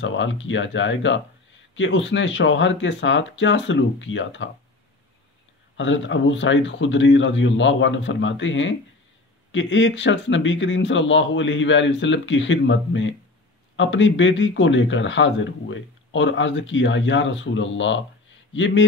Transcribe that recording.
सवाल किया जाएगा कि उसने शौहर के साथ क्या सलूक किया था। हज़रत अबू सईद खुदरी रज़ियल्लाहु अन्हु फरमाते हैं कि एक शख्स नबी करीम सल्लल्लाहु अलैहि वसल्लम की खिदमत में अपनी बेटी को लेकर हाजिर हुए और अर्ज़ किया, या रसूल अल्लाह, ये मेरी।